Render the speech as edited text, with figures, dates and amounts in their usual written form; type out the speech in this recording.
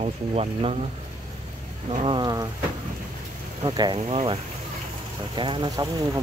Xung quanh nó cạn quá bạn, rồi cá nó sống không.